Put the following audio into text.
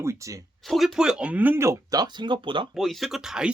있지. 서귀포에 없는 게 없다? 생각보다? 뭐 있을 거 다.